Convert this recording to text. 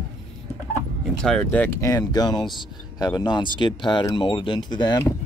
The entire deck and gunnels have a non-skid pattern molded into them.